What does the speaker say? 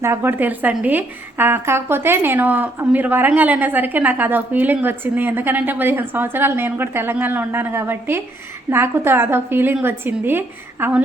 నాకు కూడా తెలుసండి. కాకపోతే నేను మీరు వరంగల్ అనేసరికి నాకు అదొక ఫీలింగ్ వచ్చింది. ఎందుకనంటే 15 సంవత్సరాలు నేను కూడా తెలంగాణలో ఉన్నాను కాబట్టి నాకు అదొక ఫీలింగ్ వచ్చింది. అవును.